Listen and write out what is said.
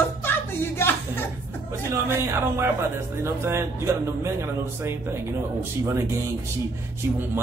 Stop it, you guys. But you know what I mean? I don't worry about this. You know what I'm saying? You gotta know, men gotta know the same thing. You know, oh, she running game, she want money.